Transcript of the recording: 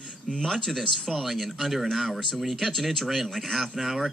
Much of this falling in under an hour. So when you catch an inch of rain in like a half an hour,